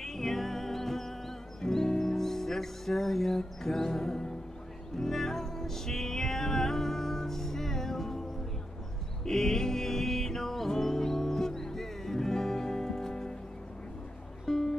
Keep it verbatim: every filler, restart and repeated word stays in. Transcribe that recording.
がささやかな幸せを祈ってる。